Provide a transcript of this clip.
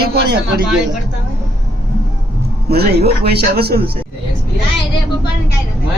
કોણ પડી ગયેલા? મજા આવી હો, પૈસા વસૂલ છે. કાંઈ રે પપ્પાને કાંઈ નથી.